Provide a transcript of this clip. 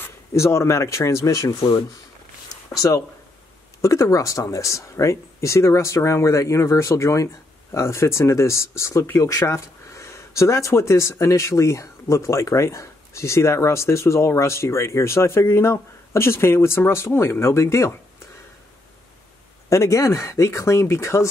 Is automatic transmission fluid. So look at the rust on this, right? You see the rust around where that universal joint fits into this slip yoke shaft? So that's what this initially looked like, right? So you see that rust? This was all rusty right here. So I figured, you know, I'll just paint it with some Rust-Oleum, no big deal. And again, they claim because